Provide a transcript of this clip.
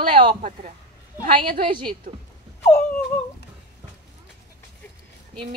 Cleópatra, rainha do Egito. Em